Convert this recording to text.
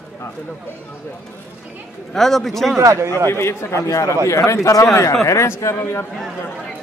हाँ। अरे तो पीछे इधर आ जाओ, इधर आ जाओ। एक सेकंड यार, अभी अरेंज कर रहा हूँ ना यार, अरेंज कर रहा हूँ यार।